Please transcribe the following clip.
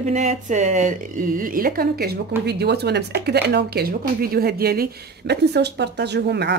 البنات الا كانوا كيعجبوكم الفيديوهات، وأنا متأكدة انهم كيعجبوكم الفيديوهات ديالي، ما تنساوش تبارطاجيوهم مع.